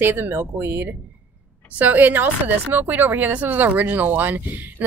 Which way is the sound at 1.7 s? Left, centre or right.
Right.